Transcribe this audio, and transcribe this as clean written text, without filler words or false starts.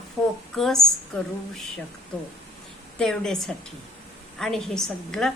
Focus करू शकतो तेवढेसाठी. आणि हे सगळं.